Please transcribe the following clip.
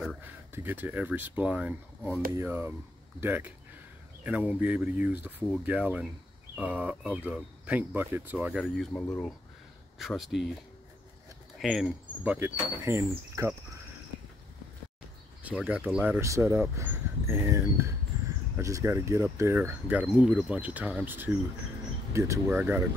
To get to every spline on the deck, and I won't be able to use the full gallon of the paint bucket, so I got to use my little trusty hand bucket, hand cup. So I got the ladder set up, and I just got to get up there. Got to move it a bunch of times to get to where I got to.